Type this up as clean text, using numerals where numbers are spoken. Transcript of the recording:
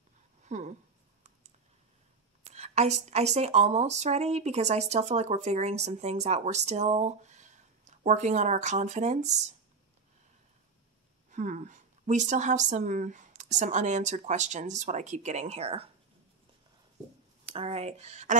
I say almost ready because I still feel like we're figuring some things out. We're still working on our confidence. We still have some unanswered questions is what I keep getting here. All right. And